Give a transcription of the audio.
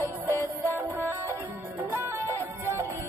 कैसे संभारी नए चोली।